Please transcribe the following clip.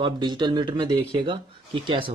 तो आप digital meter में देखिएगा कि कैसे।